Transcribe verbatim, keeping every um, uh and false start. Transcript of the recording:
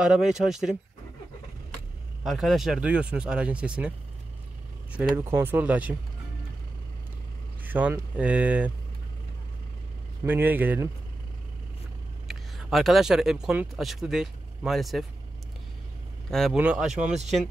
Arabayı çalıştırayım. Arkadaşlar, duyuyorsunuz aracın sesini. Şöyle bir konsol da açayım. Şu an ee, menüye gelelim. Arkadaşlar, App Connect açıklı değil maalesef. Yani bunu açmamız için.